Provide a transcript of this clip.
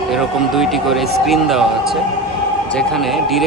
এরকম দুইটি করে স্ক্রিন দেওয়া আছে, যেখানে।